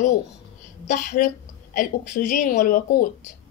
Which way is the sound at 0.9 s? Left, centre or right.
Left.